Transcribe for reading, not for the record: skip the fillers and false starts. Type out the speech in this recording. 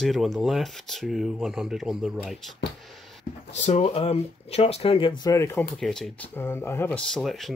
0 on the left to 100 on the right. So charts can get very complicated, and I have a selection